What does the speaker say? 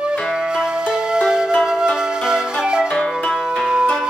(no speech)